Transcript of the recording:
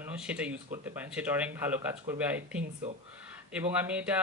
সেটা ইউজ করতে পারেন, সেটা অনেক ভালো কাজ করবে, I think so. এবং আমি এটা